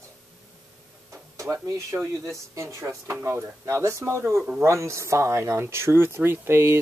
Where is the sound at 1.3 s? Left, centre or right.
Right.